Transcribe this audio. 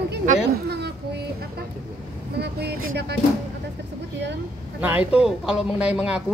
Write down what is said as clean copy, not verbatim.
Mungkin mengakui apa? Mengakui tindakan atas tersebut di dalam. Nah, itu kalau mengenai mengakui.